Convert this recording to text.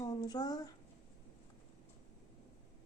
Sonra.